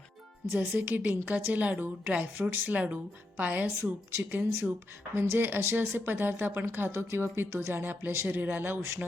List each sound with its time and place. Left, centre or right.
0.5 s a woman's voice: right